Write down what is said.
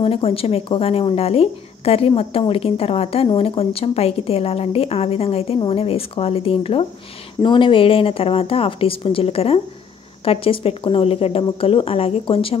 నూనె కొంచెం ఎక్కువగానే ఉండాలి. కర్రీ మొత్తం ఉడికిన తర్వాత నూనె కొంచెం పైకి తేలాలండి. ఆ విధంగా అయితే నూనె వేసుకోవాలి. దీంట్లో నూనె వేడైన తర్వాత half tea spoon జీలకర్ర, కట్ చేసి పెట్టుకున్న ఉల్లిగడ్డ ముక్కలు, అలాగే కొంచెం